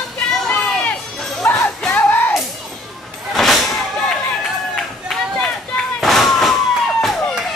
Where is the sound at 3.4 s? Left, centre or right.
Centre.